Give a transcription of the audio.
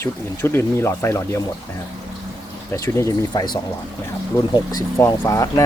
ชุดอื่นมีหลอดไฟหลอดเดียวหมดนะครับ แต่ชุดนี้จะมีไฟ 2 หลอดนะครับ รุ่น 60 ฟองฝาหน้า